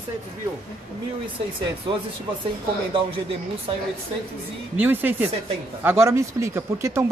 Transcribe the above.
600 mil, 1.600. Hoje, se você encomendar um GDEMU, sai 870. 1.600. Agora me explica, por que tão